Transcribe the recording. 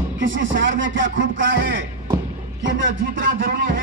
किसी शायर ने क्या खूब कहा है कि न जीतना जरूरी है।